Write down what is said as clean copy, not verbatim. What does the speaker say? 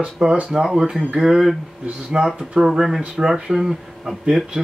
SBus not looking good. This is not the program instruction. A bit just